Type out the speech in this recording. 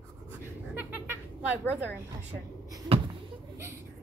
My brother impression.